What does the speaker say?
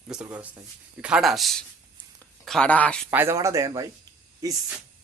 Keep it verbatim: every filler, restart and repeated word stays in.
গোসল করস নাই, তুই খাটাস খাটাস। পায়জামাটা দেন ভাই, ইস।